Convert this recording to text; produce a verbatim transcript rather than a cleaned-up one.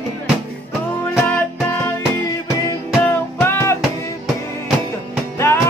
Tulad ng ibig ng pag-ibig.